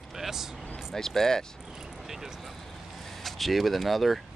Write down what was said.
Bass. Nice bass. Jay with another.